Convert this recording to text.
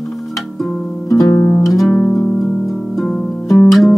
(no speech)